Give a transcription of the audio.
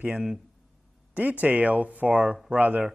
detail for rather.